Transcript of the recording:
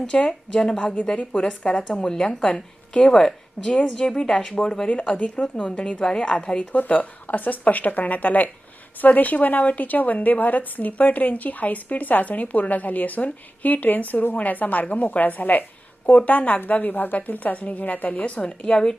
संचय जनभागीदारी पुरस्काराचं मूल्यांकन केवळ जीएसजेबी डॅशबोर्डवरील अधिकृत नोंदणीद्वारे आधारित होतं, असं स्पष्ट करण्यात आलंय. स्वदेशी बनावटीच्या वंदे भारत स्लीपर ट्रेनची हायस्पीड चाचणी पूर्ण झाली असून ही ट्रेन सुरू होण्याचा मार्ग मोकळा झालाय. कोटा नागदा विभागातील चाचणी घेण्यात आली असून यावेळी.